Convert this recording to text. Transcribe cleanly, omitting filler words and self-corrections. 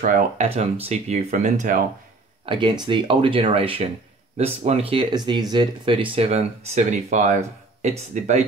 Trail Atom CPU from Intel against the older generation. This one here is the Z3775. It's the Bay